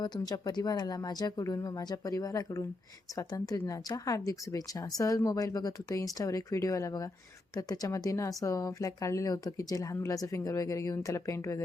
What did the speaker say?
व तुमच्या परिवाराला माझ्याकडून व माझ्या परिवाराकडून स्वातंत्र्य दिनाच्या हार्दिक शुभेच्छा. सहज मोबाईल बघत होते, इन्स्टावर एक व्हिडिओ आला बघा, तर त्याच्यामध्ये ना असं फ्लॅग काढलेलं होतं की जे लहान मुलाचं फिंगर वगैरे घेऊन त्याला पेंट वगैरे.